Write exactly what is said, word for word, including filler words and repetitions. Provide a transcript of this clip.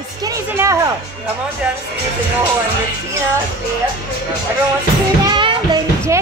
Skinny's in NoHo. Come on down to Skinny's in NoHo. I'm with Tina. Everyone wants Tina, Lady J.